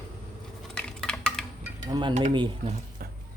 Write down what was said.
น้ำมันไม่มีนะครับ